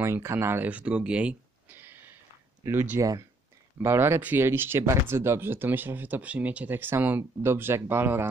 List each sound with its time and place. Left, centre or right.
0.0 s speech: right
0.7 s speech: centre
2.6 s speech: right